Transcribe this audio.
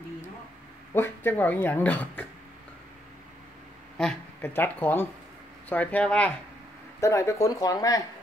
ดีเนาะ โอ้ย จักเว้าอีหยังดอก อ่ะ ก็จัดของซอยแพรวา ตาหน่อยไปขนของมา